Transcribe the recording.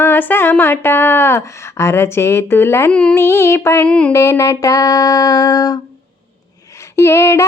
మాసమట, అరచేతులన్నీ పండెనట. ఏడా.